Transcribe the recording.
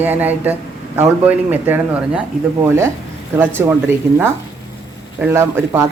ചെയ്യാനായിട്ട് double boiling മെത്തേഡെന്ന് പറഞ്ഞാൽ ഇതുപോലെ തിളച്ചു കൊണ്ടിരിക്കുന്ന വെള്ളം ഒരു പാത്രത്തിൽ.